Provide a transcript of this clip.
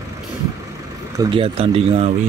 Kegiatan di Ngawi.